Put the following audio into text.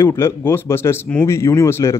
ஹாலிவுட்ல cost busters movie யூனிவர்ஸ்ல.